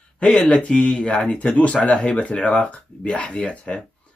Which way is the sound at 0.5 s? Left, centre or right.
Left.